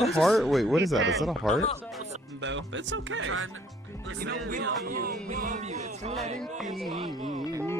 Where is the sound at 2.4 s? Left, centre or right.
Right.